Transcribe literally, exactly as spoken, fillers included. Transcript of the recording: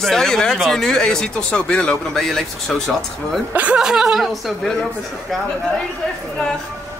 Stel je werkt hier nu en je ziet ons zo binnenlopen, dan ben je leven toch zo zat gewoon. Je ziet ons zo binnenlopen met zo'n camera. De enige echte vraag.